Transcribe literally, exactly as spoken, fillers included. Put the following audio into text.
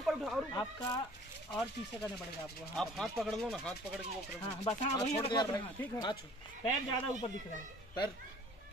आपका और पीछे करना पड़ेगा आपको। आप हाथ पकड़ लो ना, हाथ पकड़ के वो करो। हाँ बस, हाँ वही छोड़ दे यार भाई, ठीक है। हाथ पैर ज्यादा ऊपर दिख रहा है। पैर।